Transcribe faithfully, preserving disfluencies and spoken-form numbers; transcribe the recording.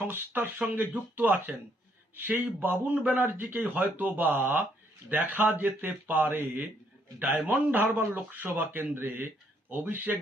সংস্থার সঙ্গে যুক্ত আছেন, সেই বাবুন ব্যানার্জিকেই হয়তো বা দেখা যেতে পারে ডায়মন্ড হারবার লোকসভা কেন্দ্রে অভিষেক।